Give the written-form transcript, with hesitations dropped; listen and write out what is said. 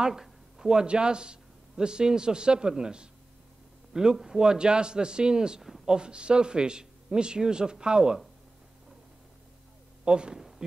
Mark, who adjusts the sins of separateness. Luke, who adjusts the sins of selfish misuse of power, of